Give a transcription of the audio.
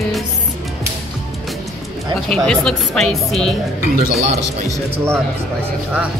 Okay, this looks spicy. There's a lot of spicy. It's a lot of spicy. Ah.